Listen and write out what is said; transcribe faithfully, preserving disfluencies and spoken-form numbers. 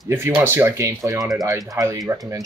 If you want to see like gameplay on it, I'd highly recommend